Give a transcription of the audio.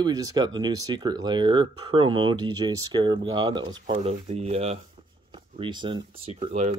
We just got the new Secret Lair promo DJ Scarab God. That was part of the recent Secret Lair.